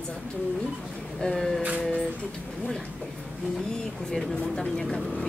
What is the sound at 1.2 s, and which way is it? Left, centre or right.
Speech, centre.